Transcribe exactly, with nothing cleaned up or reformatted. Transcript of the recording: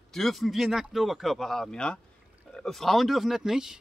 Dürfen wir nackten Oberkörper haben, ja? Frauen dürfen das nicht.